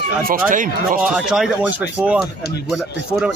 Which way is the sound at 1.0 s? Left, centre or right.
Centre.